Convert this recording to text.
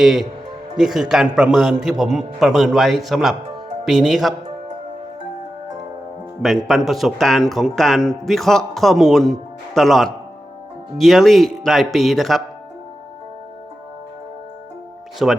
นี่คือการประเมินที่ผมประเมินไว้สำหรับปีนี้ครับ แบ่งปันประสบการณ์ของการวิเคราะห์ข้อมูลตลอด yearly รายปีนะครับ สวัส